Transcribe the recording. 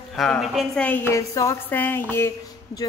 हाँ। ये मिटन्स हैं, ये सॉक्स हैं, ये जो।